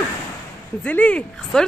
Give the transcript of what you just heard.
انزلي، خسرت.